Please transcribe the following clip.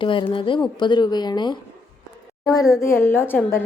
വരുന്നത് 30 രൂപയാണ്. വരുന്നത് യെല്ലോ ചെമ്പരത്തി.